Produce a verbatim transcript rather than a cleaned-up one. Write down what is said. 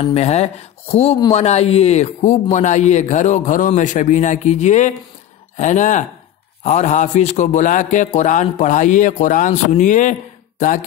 में है। खूब मनाइए, खूब मनाइए, घरों घरों में शबीना कीजिए, है ना, और हाफिज़ को बुला के कुरान पढ़ाइए, कुरान सुनिए, ताकि।